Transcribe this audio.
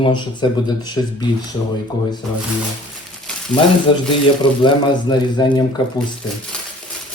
Думав, що це буде щось більшого якогось розміру. У мене завжди є проблема з нарізанням капусти.